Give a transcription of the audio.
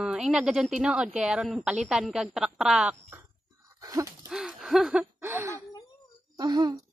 Ing nagadyan tinuod kay aron palitan kag truck-truck.